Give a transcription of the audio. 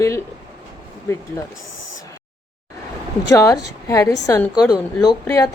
Beatles. George हॅरिसनकडून लोकप्रियता.